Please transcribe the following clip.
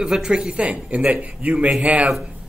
Of a tricky thing in that you may have